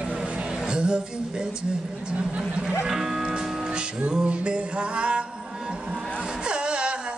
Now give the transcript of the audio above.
Love you better. Show me how.